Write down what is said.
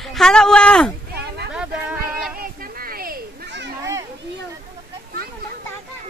Halo, Ua.